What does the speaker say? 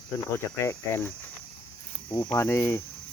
ต้นเขาจะแคระแกน ภูพาเน